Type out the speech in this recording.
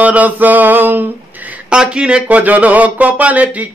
ରସ। ଆଖିନେ କଜଲ, କପାଲେ।